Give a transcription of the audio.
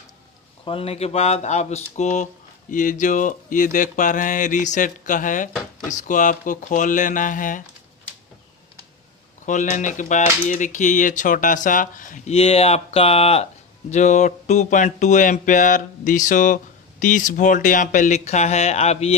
खोलने के बाद आप उसको ये जो ये देख पा रहे हैं रीसेट का है, इसको आपको खोल लेना है। खोल लेने के बाद ये देखिए, ये छोटा सा ये आपका जो 2.2 एम्पेयर 230 वोल्ट यहाँ पे लिखा है। आप ये।